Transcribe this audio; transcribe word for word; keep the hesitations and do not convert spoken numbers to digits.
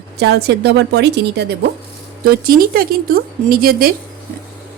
চাল সেদ্ধ হবার পরেই চিনিটা দেব। তো চিনিটা কিন্তু নিজেদের।